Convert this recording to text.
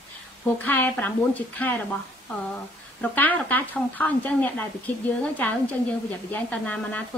ព្រោះខែ9ជាខែរបស់រកាឆុងថោះអញ្ចឹងអ្នកដែលពិឃាតយើងចៅអញ្ចឹងយើងប្រយ័ត្នប្រយែងតណាមកណាធ្វើ។